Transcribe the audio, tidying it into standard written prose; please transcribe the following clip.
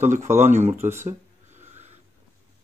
Haftalık falan yumurtası.